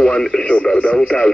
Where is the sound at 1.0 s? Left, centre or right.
Left.